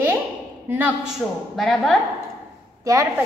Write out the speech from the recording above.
નકશો, બરાબર? ત્યાર.